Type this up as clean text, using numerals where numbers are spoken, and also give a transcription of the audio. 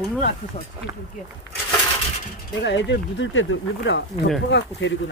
보는 앞에서 어떻게 그렇게 내가 애들 묻을 때도 일부러 덮어갖고 데리고.